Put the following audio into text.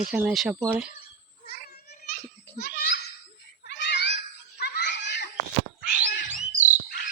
এখানে এসে পড়ে।